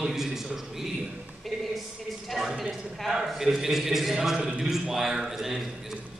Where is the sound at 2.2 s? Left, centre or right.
Centre.